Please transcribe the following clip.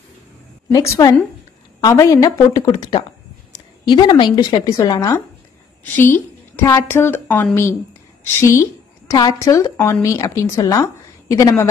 Next one, அவ என்ன போட்டு கொடுத்துட்டா. இதை நம்ம இங்கிலீஷ்ல எப்படி சொல்லலாம்னா, she tattled on me. She tattled on me அப்படின்னு சொல்லலாம். இதை நம்ம